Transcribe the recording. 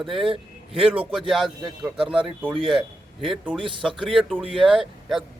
हे लोक जे आज जे करणारी टोळी आहे, हे टोळी सक्रिय टोळी आहे. या.